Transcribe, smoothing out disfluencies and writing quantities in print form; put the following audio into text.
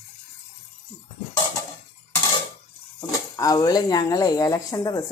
അവൾ ഞങ്ങളെ ഇലക്ഷന്റെ.